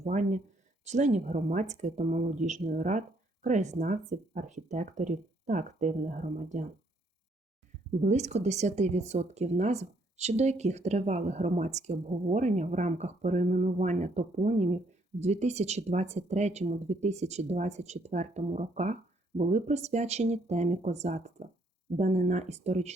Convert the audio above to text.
Членів громадської та молодіжної рад, краєзнавців, архітекторів та активних громадян. Близько 10% назв, щодо яких тривали громадські обговорення в рамках перейменування топонімів в 2023-2024 роках, були присвячені темі козацтва. Данина історичного.